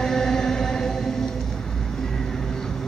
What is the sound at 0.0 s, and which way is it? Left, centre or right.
Music, centre.